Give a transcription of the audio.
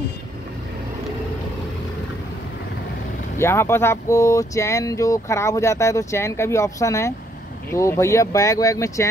यहाँ पर आपको चैन जो ख़राब हो जाता है तो चैन का भी ऑप्शन है। तो भैया बैग वैग में चैन।